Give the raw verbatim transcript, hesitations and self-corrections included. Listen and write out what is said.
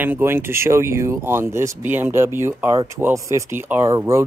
I'm going to show you on this B M W R twelve fifty R Road.